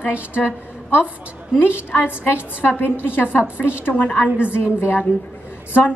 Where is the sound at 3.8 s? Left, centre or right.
Left.